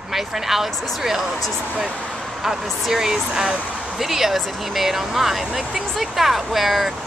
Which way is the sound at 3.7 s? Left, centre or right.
Centre.